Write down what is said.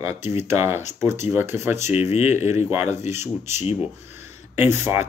L'attività sportiva che facevi e riguardati sul cibo. E infatti.